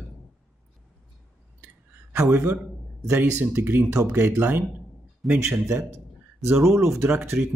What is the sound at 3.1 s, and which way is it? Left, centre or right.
Speech, right.